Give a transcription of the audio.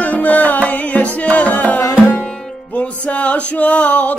Bilmay yashar bo'lsa shu.